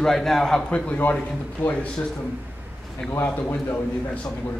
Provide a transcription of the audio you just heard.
Right now how quickly Artie can deploy his system and go out the window in the event something were to